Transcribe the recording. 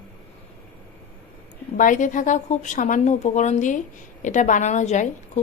বাড়িতে থাকা খুব সামান্য উপকরণ দিয়ে এটা বানানো যায়। খুব।